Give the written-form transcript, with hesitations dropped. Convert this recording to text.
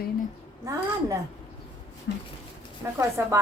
เนี่ย นั่นน่ะ ไม่ค่อยสบาย